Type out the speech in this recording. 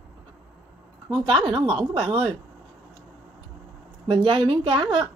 Con cá này nó ngọt các bạn ơi. Mình dai vô miếng cá đó.